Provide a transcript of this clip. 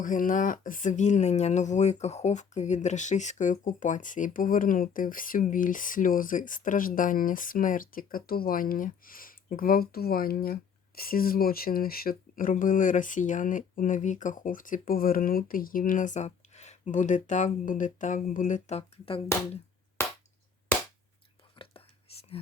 На звільнення Нової Каховки від рашистської окупації, повернути всю біль, сльози, страждання, смерті, катування, гвалтування, всі злочини, що робили росіяни у Новій Каховці, повернути їм назад. Буде так, буде так, буде так, і так буде. Повертаюся.